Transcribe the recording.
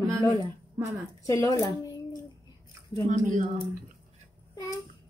Lola. Mama. Si Lola. Mami Lola.